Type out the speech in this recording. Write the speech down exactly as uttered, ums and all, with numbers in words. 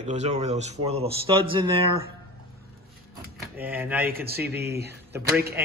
It goes over those four little studs in there. And now you can see the, the brake